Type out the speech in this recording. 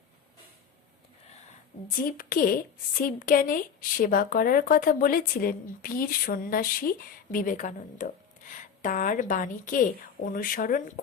জীবকে শিবজ্ঞানে সেবা করার কথা বলেছিলেন বীর সন্ন্যাসী বিবেকানন্দ। তার বাণীকে অনুসরণ।